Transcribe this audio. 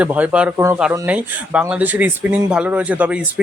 ভয় পাওয়ার কোনো কারণ নেই। বাংলাদেশের স্পিনিং ভালো রয়েছে, তবে।